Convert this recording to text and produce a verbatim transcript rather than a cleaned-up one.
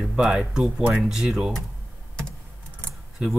By two point zero. So